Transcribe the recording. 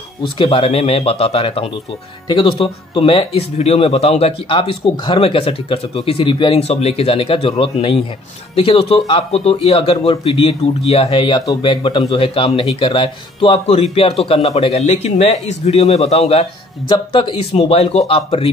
उसके बारे में मैं बताता रहता हूं दोस्तों। ठीक है दोस्तों, तो मैं इस वीडियो में बताऊंगा कि आप इसको घर में कैसे ठीक कर सकते हो, किसी रिपेयरिंग शॉप लेके जाने का जरूरत नहीं है। देखिए दोस्तों, आपको तो ये अगर वो PDA टूट गया है या तो बैक बटन जो है काम नहीं कर रहा है तो आपको रिपेयर तो करना पड़ेगा, लेकिन मैं इस वीडियो में बताऊंगा जब तक इस मोबाइल को आप